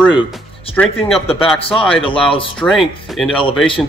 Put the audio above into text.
Strengthening up the back side allows strength and elevation.